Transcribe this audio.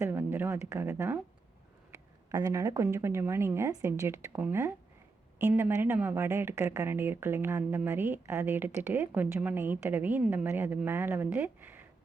வந்துடும், அதுக்காக தான். அதனால் கொஞ்சம் கொஞ்சமாக நீங்கள் செஞ்சு எடுத்துக்கோங்க. இந்த மாதிரி நம்ம வடை எடுக்கிற கரண்டி இருக்கு இல்லைங்களா, அந்த மாதிரி அதை எடுத்துகிட்டு கொஞ்சமாக நெய் தடவி இந்த மாதிரி அது மேலே வந்து.